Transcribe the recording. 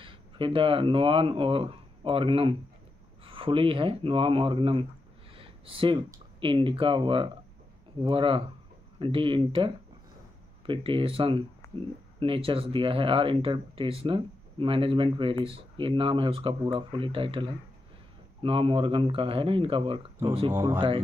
फिर the Noam Organum fully है, Noam Organum sive Indica vera de interpretation natures दिया है, are interpretation management Paris, ये नाम है उसका पूरा, फुली टाइटल है। नोआम ऑर्गन का है ना इनका वर्क, तो उसी फुल।